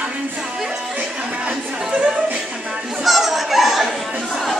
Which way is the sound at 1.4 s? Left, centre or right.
Right.